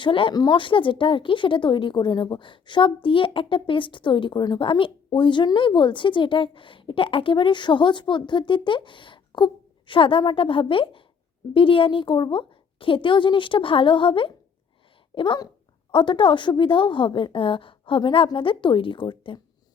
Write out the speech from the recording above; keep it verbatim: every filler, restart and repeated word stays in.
আসলে মশলা যেটা আর কি সেটা তৈরি করে নেব। সব দিয়ে একটা পেস্ট তৈরি করে নেবো। আমি ওই জন্যই বলছি যে এটা এটা একেবারে সহজ পদ্ধতিতে খুব সাদামাটাভাবে বিরিয়ানি করব, খেতেও জিনিসটা ভালো হবে এবং অতটা অসুবিধাও হবে হবে না আপনাদের তৈরি করতে।